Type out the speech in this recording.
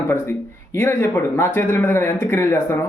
పరిస్థితి. ఈయన చెప్పాడు, నా చేతుల మీద కానీ ఎంత క్రియలు చేస్తాను.